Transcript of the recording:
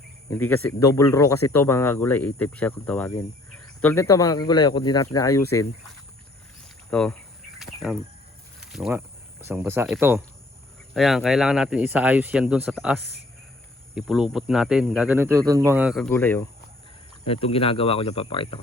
Hindi kasi double row kasi to mga kagulay, A-type siya kung tawagin. Tulad nito mga kagulay, kung di natin naayusin. Ito. Ano nga, basang-basa. Ito. Ayan, kailangan natin isaayos yan doon sa taas. Ipulupot natin. Gaganito ito mga kagulay, oh. Itong ginagawa ko dyan, papakita ko.